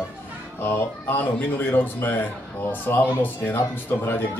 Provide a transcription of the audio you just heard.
Áno, minulý rok sme slávnostne na Pustom hrade, kde